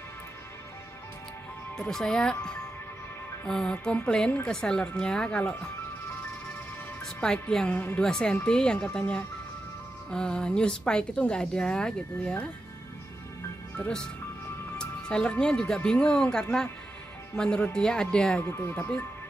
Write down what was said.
Terus saya komplain ke sellernya kalau spike yang 2 cm yang katanya new spike itu nggak ada gitu ya. Terus sellernya juga bingung karena menurut dia ada gitu, tapi.